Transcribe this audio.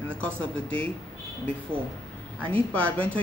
In the course of the day before. And if peradventure